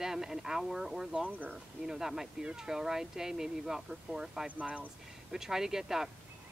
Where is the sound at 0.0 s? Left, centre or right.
Centre.